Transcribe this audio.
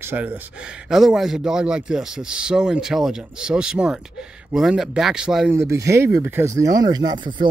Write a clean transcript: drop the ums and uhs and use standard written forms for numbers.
Side of this. Otherwise, a dog like this that's so intelligent, so smart, will end up backsliding the behavior because the owner's not fulfilling.